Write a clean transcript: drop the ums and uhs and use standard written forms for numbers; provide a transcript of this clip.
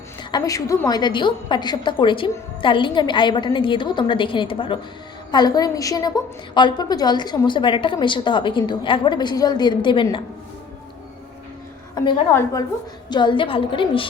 আমি শুধু ময়দা দিয়েও পাটিসাপটা করেছি, তার লিঙ্ক আমি আই বাটনে দিয়ে দেবো, তোমরা দেখে নিতে পারো। ভালো করে মিশিয়ে নেবো। অল্প অল্প জল দিয়ে সমস্ত ব্যাটারটাকে মেশাতে হবে, কিন্তু একবারে বেশি জল দিয়ে দেবেন না। আমি এখানে অল্প অল্প জল দিয়ে ভালো করে মিশিয়ে।